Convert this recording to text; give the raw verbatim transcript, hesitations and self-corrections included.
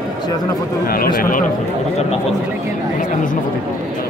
Sí, haz una foto. Mira, Lore, Lore, vamos a hacer una foto. Haznos una fotito.